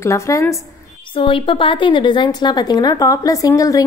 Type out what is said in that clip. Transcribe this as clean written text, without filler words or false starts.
Friends. So இப்போ பார்த்து இந்த டிசைன்ஸ்லாம் பார்த்தீங்கன்னா டாப்பில் சிங்கிள் ரிங்.